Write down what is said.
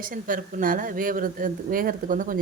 Ration பருப்புனால வேகிறதுக்கு வந்து கொஞ்சம்.